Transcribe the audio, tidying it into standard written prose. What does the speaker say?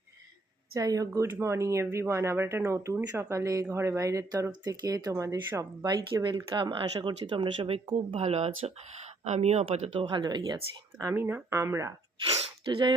যাই হোক, good morning everyone. আবার একটা নতুন সকালে ঘরে বাইরের তরফ থেকে তোমাদের সবাইকে welcome. আশা করছি তোমরা সবাই খুব ভালো আছো। আমিও আপাতত ভালোই আছি। আমি না, আমরা। তো যাই।